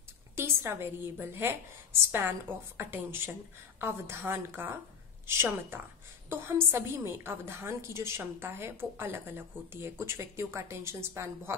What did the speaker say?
तीसरा वेरिएबल है span of attention, अवधान का क्षमता। तो हम सभी में अवधान की जो क्षमता है वो अलग अलग होती है। कुछ व्यक्तियों का अटेंशन स्पैन बहुत